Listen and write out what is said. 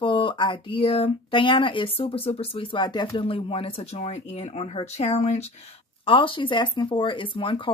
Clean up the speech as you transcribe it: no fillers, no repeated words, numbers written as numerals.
idea. Diana is super, super sweet, so I definitely wanted to join in on her challenge. All she's asking for is one card.